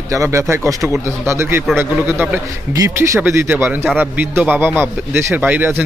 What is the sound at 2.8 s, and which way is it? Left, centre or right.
A man's voice, right.